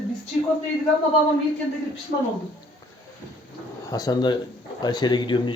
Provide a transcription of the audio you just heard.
Biz çiğ köfte yedik ama babam yerken de girip pişman oldu. Hasan da Kayseri'ye gidiyorum.